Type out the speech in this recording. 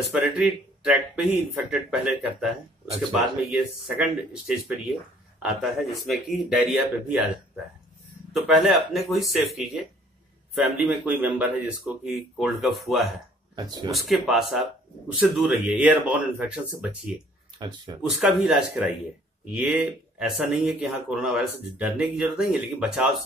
Respiratory tract पे ही infected पहले करता है, उसके बाद में ये सेकंड स्टेज पर ये आता है जिसमें कि डायरिया पे भी आ सकता है। तो पहले अपने को ही सेव कीजिए। फैमिली में कोई मेंबर है जिसको कि कोल्ड कफ हुआ है, उसके पास आप उससे दूर रहिए, एयरबॉर्न इन्फेक्शन से बचिए। उसका भी इलाज कराइए। ये ऐसा नहीं है कि यहाँ कोरोना वायरस से डरने की जरूरत नहीं है, लेकिन बचाव।